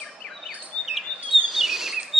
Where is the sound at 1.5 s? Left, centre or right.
Centre.